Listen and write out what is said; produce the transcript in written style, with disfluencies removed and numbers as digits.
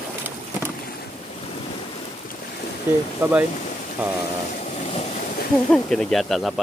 Okay, bye-bye. Ha. Kena pergi atas apa.